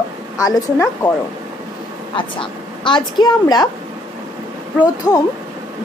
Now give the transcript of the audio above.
আলোচনা করো। আচ্ছা, আজকে আমরা প্রথম